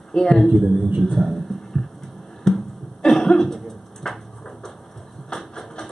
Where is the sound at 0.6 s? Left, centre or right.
Centre.